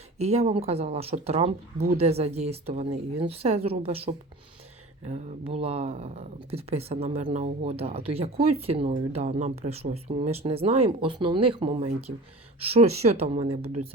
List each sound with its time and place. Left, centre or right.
0.2 s speech: right